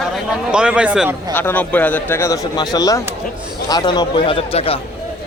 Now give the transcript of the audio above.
কমে পাইছেন 98,000 টাকা। দর্শক মাশাআল্লাহ, 98,000 টাকা।